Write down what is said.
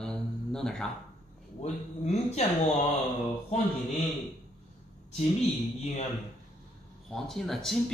弄点啥？你见过黄金的金币1元没？黄金的金币。